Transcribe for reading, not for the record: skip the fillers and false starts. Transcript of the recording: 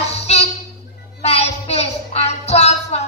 Seek my face and turn from.